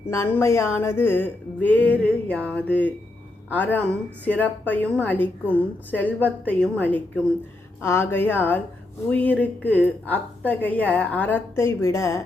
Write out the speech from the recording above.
நன்மையானது வேறு யாது? அறம் சிறப்பையும் அளிக்கும், செல்வத்தையும் அளிக்கும். ஆகையால் உயிருக்கு அத்தகைய அறத்தை விட.